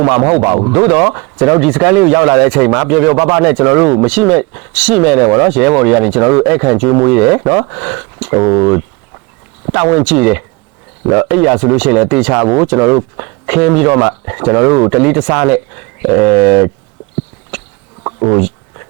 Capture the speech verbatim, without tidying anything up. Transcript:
မှာမဟုတ်ပါဘူး။သို့တော့ကျွန်တော်တို့ဒီစခန်းလေးကိုရောက်လာတဲ့အချိန်မှာပျော်ပျော်ပါးပါးနဲ့ကျွန်တော်တို့မရှိမဲ့ရှိမဲ့နဲ့ပေါ့နော်ရဲဘော်တွေကနေကျွန်တော်တို့အခန့်ကျွေးမွေးတယ်နော်ဟိုတာဝန်ကြည့်တယ်နော်အဲ့ရဆိုလို့ရှိရင်လည်းတေချာကိုကျွန်တော်တို့ခင်းပြီးတော့မှကျွန်တော်တို့တလီတစားနဲ့အဲဟို။